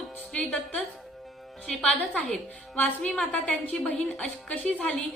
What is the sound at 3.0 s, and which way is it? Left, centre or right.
A woman's voice, centre.